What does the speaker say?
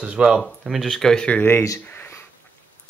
As well. Let me just go through these.